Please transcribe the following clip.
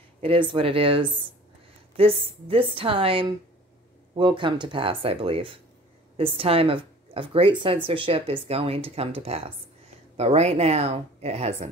It is what it is. This time will come to pass, I believe. This time of great censorship is going to come to pass. But right now, it hasn't.